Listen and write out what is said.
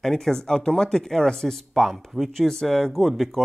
And it has automatic air assist pump, which is good because